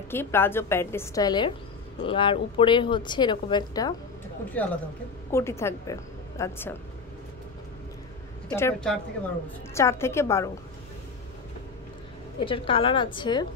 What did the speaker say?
কি palazzo pant স্টাইলের, আর উপরে হচ্ছে এরকম একটা কোটি আলাদা, কোটি থাকবে। আচ্ছা, এটার 4 থেকে 12 বছর। 4 থেকে 12। এটার কালার আছে।